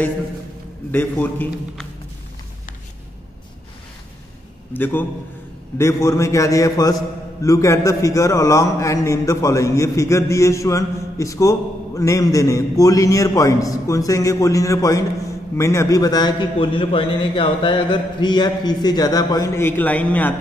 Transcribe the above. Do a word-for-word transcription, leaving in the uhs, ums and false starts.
Day four की। देखो day four में क्या दिया है, first look at the figure along and name the following. ये फिगर दिए स्टूडेंट, इसको नेम देने। कोलिनियर पॉइंट्स कौन से होंगे कोलिनियर पॉइंट? मैंने अभी बताया कि कोलिनियर पॉइंट यानी क्या होता है, अगर थ्री या थ्री से ज़्यादा पॉइंट एक लाइन में आते।